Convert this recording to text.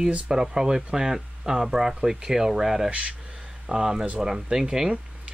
But I'll probably plant broccoli, kale, radish is what I'm thinking.